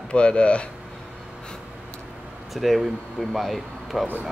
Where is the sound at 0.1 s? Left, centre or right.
Left.